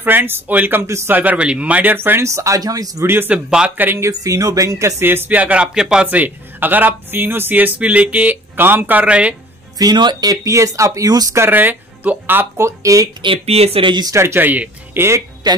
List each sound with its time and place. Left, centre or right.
0.0 s speech: right
3.0 s speech: right
3.4 s speech: centre
3.7 s speech: right
4.0 s speech: right
5.0 s speech: right
5.8 s speech: centre
6.0 s speech: right
9.8 s speech: right
11.3 s speech: right
12.5 s speech: right
14.1 s speech: right
15.0 s speech: right
15.5 s speech: right